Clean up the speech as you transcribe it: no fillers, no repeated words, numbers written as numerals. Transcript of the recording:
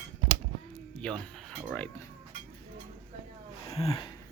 Yon, alright.